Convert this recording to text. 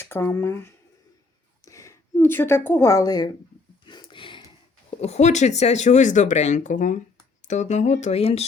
Нічого такого, але хочеться чогось добренького. То одного, то іншого.